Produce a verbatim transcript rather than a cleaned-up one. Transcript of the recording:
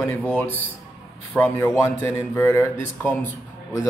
Volts from your one ten inverter. This comes with